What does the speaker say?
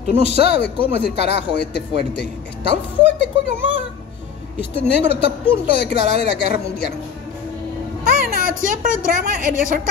Tú no sabes cómo es el carajo este fuerte. Es tan fuerte, coño más. Este negro está a punto de declarar la guerra mundial. Ay, no, siempre el drama Eliezer.